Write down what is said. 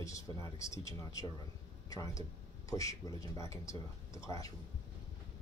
Religious fanatics teaching our children, trying to push religion back into the classroom.